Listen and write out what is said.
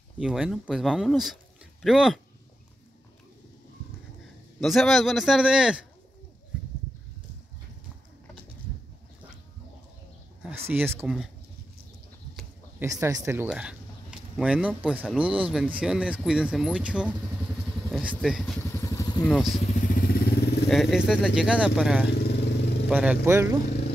Y bueno, pues vámonos. Primo. Don Sebas, buenas tardes. Así es como está este lugar. Bueno, pues saludos, bendiciones, cuídense mucho. Esta es la llegada para el pueblo.